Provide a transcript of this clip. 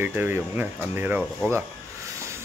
लेटे हुए होंगे, अंधेरा हो रहा होगा।